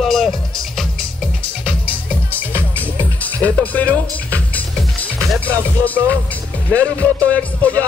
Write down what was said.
Ale je to v klidu? Neprasklo to? Neruplo to jak spodňák.